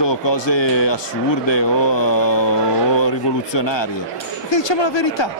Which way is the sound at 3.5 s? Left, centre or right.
Left.